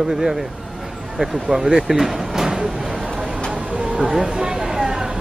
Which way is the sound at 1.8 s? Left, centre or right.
Centre.